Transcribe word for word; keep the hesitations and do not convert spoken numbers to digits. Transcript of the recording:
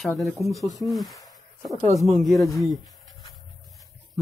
Ela é como se fosse um... Sabe aquelas mangueiras de...